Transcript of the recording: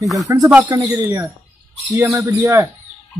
Girlfriend से बात करने के लिए लिया है, EMI पे लिया है।